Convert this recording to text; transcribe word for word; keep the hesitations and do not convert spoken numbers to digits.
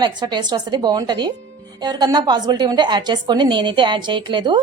Extra taste వస్తుంది, బాగుంటుంది. ఎవరికన్నా పాసిబిలిటీ ఉంటే యాడ్ చేసుకోండి, నేనైతే యాడ్ చేయట్లేదు.